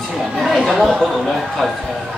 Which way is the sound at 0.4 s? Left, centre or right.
Centre.